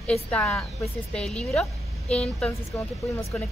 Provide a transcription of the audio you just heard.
Pues este libro. Entonces como que pudimos conectar.